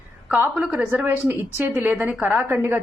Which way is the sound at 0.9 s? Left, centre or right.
Right.